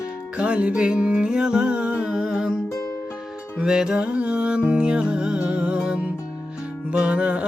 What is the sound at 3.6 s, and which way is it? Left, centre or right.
Music, centre.